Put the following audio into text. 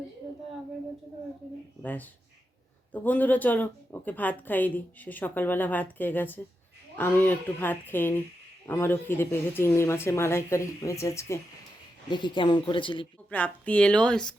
তার আগের বছর হয়েছিল। ব্যাস। তো বন্ধুরা চলো ওকে ভাত খাইয়ে দিই, সে সকালবেলা ভাত খেয়ে গেছে, আমিও একটু ভাত খেয়ে নিই, আমারও খিদে পেয়ে গেছে। চিংড়ি মাছের মালাইকারি হয়েছে আজকে, দেখি কেমন করেছে লিপি। প্রাপ্তি এলো।